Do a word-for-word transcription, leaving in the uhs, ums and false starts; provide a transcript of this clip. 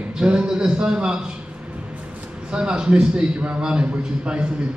So I think that there's so much, so much mystique around running, which is basically.